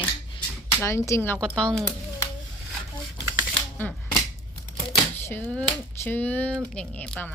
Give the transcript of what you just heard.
แล้วจริงๆเราก็ต้อง ชืบชืบอย่างเงี้ยประมาณ